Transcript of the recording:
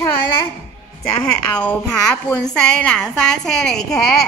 菜呢，就係牛扒拌西蘭花車厘茄。